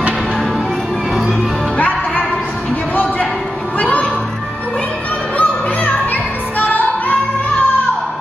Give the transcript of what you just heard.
Batten the hatches and get below deck, quickly! The wings on the boat! We are here to scuttle!